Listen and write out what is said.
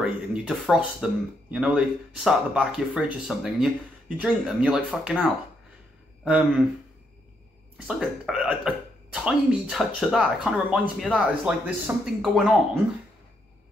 And you defrost them, you know, they sat at the back of your fridge or something, and you drink them, you're like, fucking hell. It's like a tiny touch of that. It kind of reminds me of that. It's like there's something going on.